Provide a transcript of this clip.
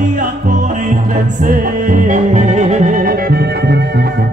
Convencer.